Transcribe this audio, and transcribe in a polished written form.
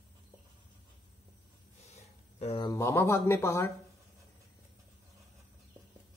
মামা ভাগ্নে পাহাড়।